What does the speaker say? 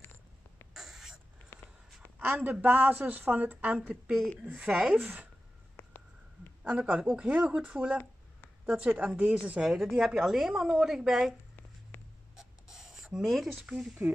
En de basis van het MTP 5. En dat kan ik ook heel goed voelen. Dat zit aan deze zijde. Die heb je alleen maar nodig bij medische pedicure.